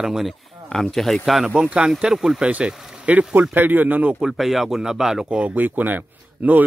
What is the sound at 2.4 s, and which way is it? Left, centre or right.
Speech, right.